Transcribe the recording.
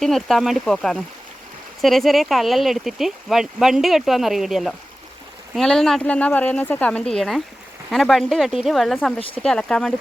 നിർത്താൻ വേണ്ടി പോക്കാന്ന്. ചെറിയ ചെറിയ കല്ലെല്ലാം എടുത്തിട്ട് ബണ്ട് കെട്ടുവാന്നറിയല്ലോ. നിങ്ങളെല്ലാം നാട്ടിലെന്നാ പറയുന്നത് വെച്ചാൽ കമൻറ്റ് ചെയ്യണേ. അങ്ങനെ ബണ്ട് കെട്ടിയിട്ട് വെള്ളം സംരക്ഷിച്ചിട്ട് അലക്കാൻ വേണ്ടി.